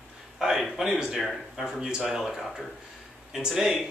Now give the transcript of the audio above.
Hi, my name is Darren. I'm from Utah Helicopter. And today